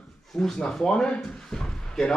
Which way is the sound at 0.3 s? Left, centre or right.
Centre.